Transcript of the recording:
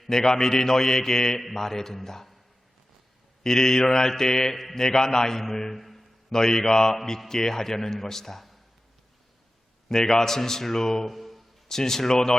내가 미리 너희에게 말해둔다. 일이 일어날 때에 내가 나임을 너희가 믿게 하려는 것이다. 내가 진실로 진실로.